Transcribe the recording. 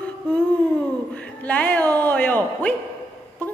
Laib os yom. Ui, poob.